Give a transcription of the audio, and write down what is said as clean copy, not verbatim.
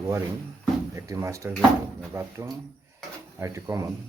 Wiring, একটি master bathroom আর একটি common.